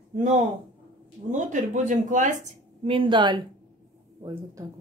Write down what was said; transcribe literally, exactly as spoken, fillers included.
Но внутрь будем класть миндаль. Ой, вот так.